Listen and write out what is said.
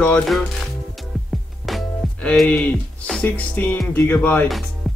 Charger, a 16 gigabyte.